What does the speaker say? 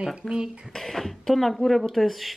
Tak. Mik. To na górę, bo to jest